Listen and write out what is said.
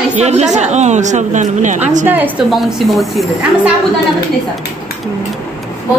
हेर्दैछ। साबुदाना पनि हालेको छ। अन्त यस्तो बाउन्सी बाउन्सी हुँदैछ। आमा, साबुदाना पनि रहेछ।